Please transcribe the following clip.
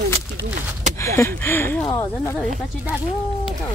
Rồi, nó tới phải chỉ đặt thôi.